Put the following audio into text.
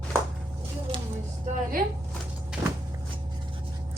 Дивимось далі.